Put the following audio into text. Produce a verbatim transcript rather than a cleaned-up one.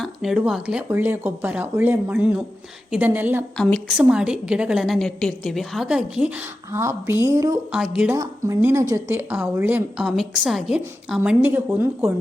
ನೆಡುವಾಗಲೇ ಒಳ್ಳೆಯ ಗೊಬ್ಬರ, ಒಳ್ಳೆಯ ಮಣ್ಣು ಇದನ್ನೆಲ್ಲ ಮಿಕ್ಸ್ ಮಾಡಿ ಗಿಡಗಳನ್ನು ನೆಟ್ಟಿರ್ತೀವಿ. ಹಾಗಾಗಿ ಆ ಬೇರು ಆ ಗಿಡ ಮಣ್ಣಿನ ಜೊತೆ ಒಳ್ಳೆಯ ಮಿಕ್ಸ್ ಆಗಿ ಆ ಮಣ್ಣಿಗೆ ಹೊಂದ್ಕೊಂಡು.